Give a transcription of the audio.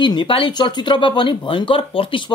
नेपाली चलचित्रमा पनि भयंकर।